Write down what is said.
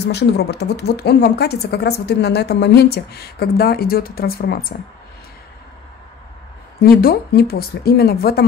Машины в Роберта. Вот он вам катится как раз вот именно на этом моменте, когда идет трансформация. Не до, не после. Именно в этом.